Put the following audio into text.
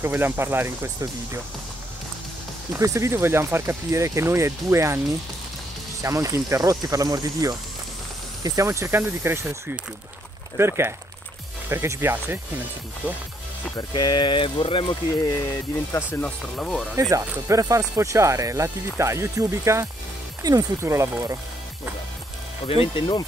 Che vogliamo parlare in questo video. In questo video vogliamo far capire che noi è 2 anni, siamo anche interrotti per l'amor di Dio, che stiamo cercando di crescere su YouTube. Esatto. Perché? Perché ci piace, innanzitutto. Sì, perché vorremmo che diventasse il nostro lavoro. Almeno. Esatto, per far sfociare l'attività YouTubica in un futuro lavoro. Esatto. Ovviamente non